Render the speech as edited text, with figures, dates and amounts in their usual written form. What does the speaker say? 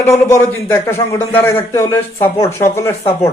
এটা হলো বড় চিন্তা। একটা সংগঠন দাঁড়ায় থাকতে হলে সাপোর্ট, সকলের সাপোর্ট।